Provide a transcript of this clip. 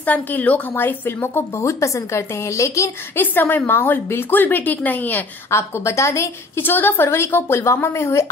के लोग हमारी फिल्मों को बहुत पसंद करते हैं, लेकिन इस समय माहौल बिल्कुल भी ठीक नहीं है। आपको बता दें कि 14 फरवरी को पुलवामा में हुए।